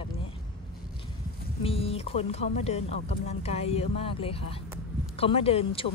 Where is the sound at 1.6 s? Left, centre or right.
Centre.